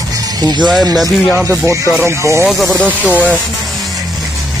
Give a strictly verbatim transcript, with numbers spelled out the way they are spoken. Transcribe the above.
Enjoy मैं भी यहाँ पे बहुत कर रहा हूँ, बहुत ज़बरदस्त शो है।